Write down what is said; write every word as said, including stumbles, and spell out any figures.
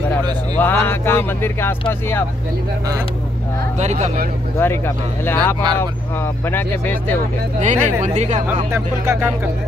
बराबर। वहाँ का मंदिर के आसपास ही आप? हाँ। द्वारिका में। द्वारिका में। એટલે आप आ, बना के बेचते होगे? नहीं नहीं, मंदिर का। हम टेम्पल का काम करते हैं।